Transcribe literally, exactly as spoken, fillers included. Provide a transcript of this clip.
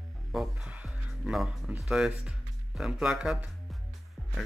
Opa. No, więc to jest ten plakat. Jak